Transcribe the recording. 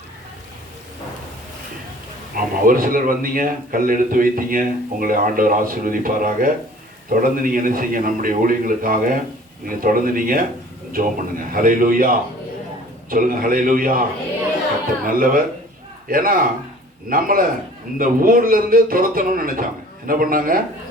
ஆமாம், ஒரு சிலர் வந்தீங்க, கல் எடுத்து வைத்தீங்க. உங்களை ஆண்டவர் ஆசீர்வதிப்பாராக. தொடர்ந்து நீங்கள் என்ன செய்யுங்க, நம்முடைய ஊழியங்களுக்காக நீங்கள் தொடர்ந்து நீங்கள் ஜெபம் பண்ணுங்க. ஹல்லேலூயா சொல்லுங்க, ஹல்லேலூயா. கர்த்தர் நல்லவர். ஏன்னா நம்மளை இந்த ஊர்ல இருந்தே துரத்தணும்னு நினைச்சாங்க. என்ன பண்ணாங்க?